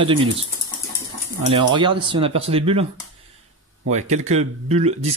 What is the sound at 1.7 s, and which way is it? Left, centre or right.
Speech, centre.